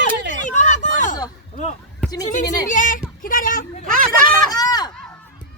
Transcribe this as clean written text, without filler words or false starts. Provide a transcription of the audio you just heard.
이거 하고. 지민, 지민이. 준비해. 기다려. 가, 가.